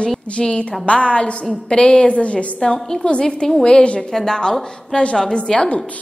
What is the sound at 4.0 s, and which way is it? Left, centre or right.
A woman's voice, centre.